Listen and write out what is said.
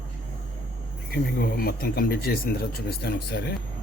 మీకు మొత్తం కంప్లీట్ చేసిన తర్వాత చూపిస్తాను ఒకసారి.